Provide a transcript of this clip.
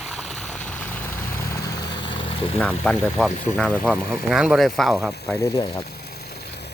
สูบน้ำปั่นไปพร้อม สูบน้ำไปพร้อมครับ งานบ่ได้ฟ้าวครับ ไปเรื่อยๆ ครับ